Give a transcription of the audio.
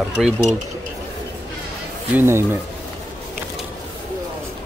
Reebok, you name it.